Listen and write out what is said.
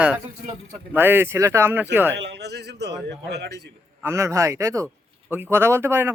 ভাই, ছেলেটা আপনার কি হয়? আপনার ভাই, তাই তো? ও কি কথা বলতে পারে না?